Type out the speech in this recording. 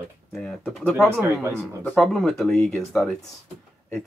Yeah, the problem with the league is that it's.